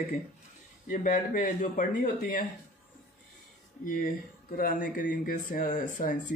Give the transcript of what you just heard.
देखें, ये बेड पे जो पढ़नी होती हैं, ये कुरान करीम के साइंसी।